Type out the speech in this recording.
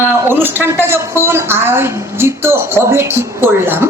অনুষ্ঠানটা যখন আয়োজিত হবে ঠিক করলাম।